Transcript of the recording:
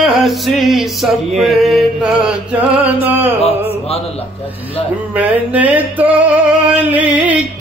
हसी सपना जाना। सुभान अल्लाह, क्या जुमला है। मैंने तो अली।